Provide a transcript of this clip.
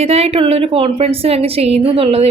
ഇതായിട്ടുള്ളൊരു കോൺഫിഡൻസിൽ അങ്ങ് ചെയ്യുന്നു എന്നുള്ളതേ.